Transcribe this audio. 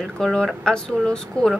El color azul oscuro.